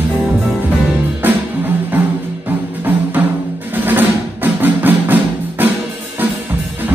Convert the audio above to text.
(no speech)